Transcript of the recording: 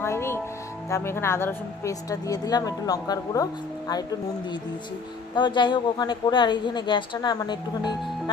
হয়নি। তা আমি এখানে আদা রসুন পেস্টটা দিয়ে দিলাম, একটু লঙ্কার গুঁড়ো আর একটু নুন দিয়ে দিয়েছি। তারপর যাই হোক ওখানে করে, আর এইখানে গ্যাসটা না মানে একটুখানি।